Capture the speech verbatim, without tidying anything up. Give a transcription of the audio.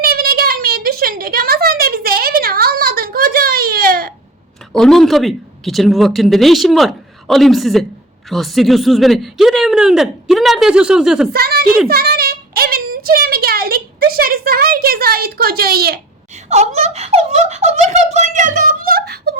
Evine gelmeyi düşündük ama sen de bizi evine almadın koca ayı. Almam tabii. Gecenin bu vaktinde ne işim var? Alayım sizi. Rahatsız ediyorsunuz beni. Gidin evimin önünden. Gidin nerede yatıyorsanız yatın. Sana ne Gidin. sana ne? Evinin içine mi geldik? Dışarısı herkese ait koca ayı. Abla, abla, abla kaplan geldi abla.